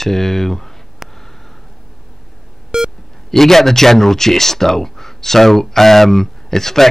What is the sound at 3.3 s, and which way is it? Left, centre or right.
Speech, centre.